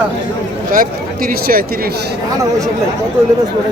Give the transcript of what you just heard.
সাহেব 30 চাই, 30। না, ওইসব নাই, কত হইলে বেচবো?